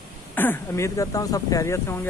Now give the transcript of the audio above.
उम्मीद करता हूँ सब खैरियत से होंगे।